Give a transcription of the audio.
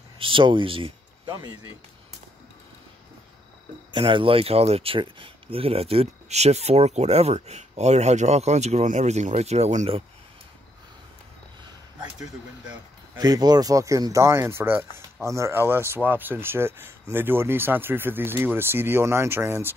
So easy. Dumb easy. And I like how the look at that, dude. Shift fork, whatever. All your hydraulic lines, you can run everything right through that window. Right through the window. People are fucking dying for that on their LS swaps and shit. And they do a Nissan 350Z with a CD09 trans.